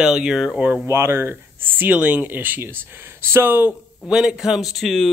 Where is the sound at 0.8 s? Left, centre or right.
Right.